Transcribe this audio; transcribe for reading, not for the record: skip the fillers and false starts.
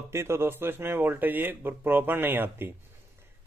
तो दोस्तों इसमें वोल्टेज ये प्रॉपर नहीं आती।